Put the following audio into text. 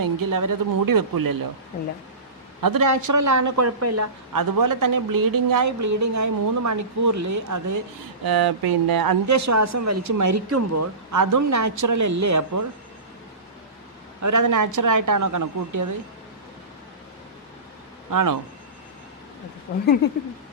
എങ്കിൽ അവരത് മൂടി വെക്കില്ലല്ലോ. ഇല്ല. അത് നാച്ചുറലാണ്, കുഴപ്പമില്ല. അതുപോലെ തന്നെ ബ്ലീഡിങ്ങായി 3 മണിക്കൂറിൽ അത് പിന്നെ അന്ത്യശ്വാസം വലിച്ച് മരിക്കുമ്പോൾ അതും നാച്ചുറൽ അല്ലേ? അപ്പോൾ അവരത് നാച്ചുറലായിട്ടാണോ കണക്കൂട്ടിയത്? ആണോ?